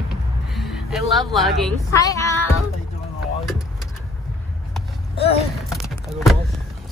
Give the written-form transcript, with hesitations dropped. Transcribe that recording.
I love vlogging. Hi, Al. How you doing? How are you? Hello, boss.